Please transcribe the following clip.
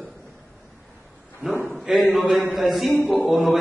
¿No? El 95 o